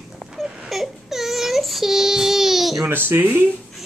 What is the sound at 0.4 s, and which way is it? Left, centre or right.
Child singing, centre.